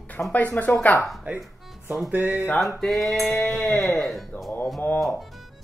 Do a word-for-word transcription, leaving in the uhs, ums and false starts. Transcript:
乾杯しましょうか。はい、 Santé。 Santé。どうも。